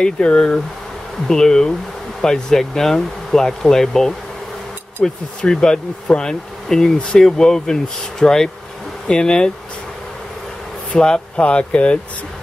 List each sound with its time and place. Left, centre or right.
0.0 s speech: centre
1.2 s speech: centre
10.9 s speech: centre